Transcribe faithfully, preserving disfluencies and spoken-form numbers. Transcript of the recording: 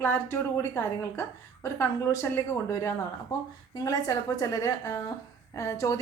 ക്ലാരിറ്റിയോട് കൂടി കാര്യങ്ങൾക്ക് ഒരു കൺക്ലൂഷനിലേക്ക് കൊണ്ടുവരിക എന്നാണ്. അപ്പോൾ നിങ്ങളെ ചിലപ്പോൾ ചിലർ ചോദ്യം.